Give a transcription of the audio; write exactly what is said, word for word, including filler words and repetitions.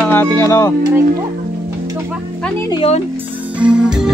Ang ating ano. Aray ko. Kanino yon?